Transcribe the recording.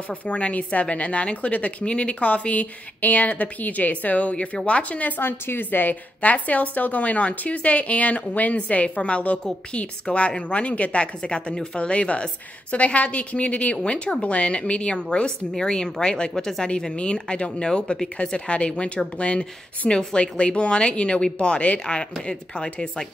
For $4.97, and that included the community coffee and the PJ. So if you're watching this on Tuesday, that sale's still going on Tuesday and Wednesday for my local peeps. Go out and run and get that because they got the new flavors. So they had the community winter blend medium roast, merry and bright. Like, what does that even mean? I don't know, but because it had a winter blend snowflake label on it, you know, we bought it. It probably tastes like